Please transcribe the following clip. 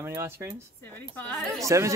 How many ice creams? 75.